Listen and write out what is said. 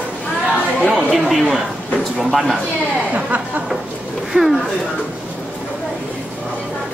我拢紧张啊，自动班啊。